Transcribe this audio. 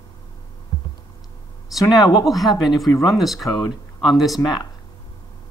So now what will happen if we run this code on this map?